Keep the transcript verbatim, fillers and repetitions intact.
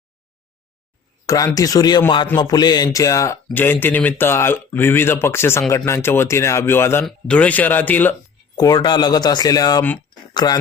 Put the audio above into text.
क्रांतीसूर्य महात्मा फुले यांच्या जयंतीनिमित्त आ- विविध पक्ष संघटनांच्या वतीने अभिवादन. धुळे शहरातील कोर्टालगत असलेल्या क्रांती.